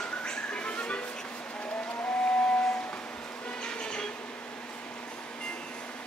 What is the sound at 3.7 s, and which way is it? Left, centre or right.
Bee, left.